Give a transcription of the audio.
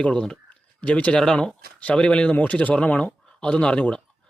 കൊടുക്കുന്നുണ്ട്. ജപിച്ച ചരടാണോ ശബരിമലയിൽ നിന്ന് മോഷ്ടിച്ച സ്വർണ്ണമാണോ അതൊന്നും അറിഞ്ഞുകൂടാ.